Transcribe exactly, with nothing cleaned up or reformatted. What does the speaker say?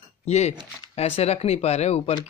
ये ऐसे रख नहीं पा रहे ऊपर।